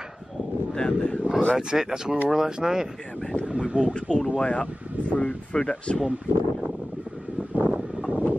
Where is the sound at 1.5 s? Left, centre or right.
Centre.